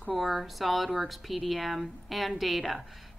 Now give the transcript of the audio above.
Core, SOLIDWORKS PDM, and data.